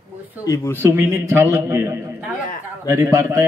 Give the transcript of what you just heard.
Ibu Sumini caleg ya. Dari Partai